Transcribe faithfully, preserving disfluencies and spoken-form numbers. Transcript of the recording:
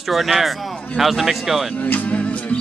Extraordinaire. How's the mix going?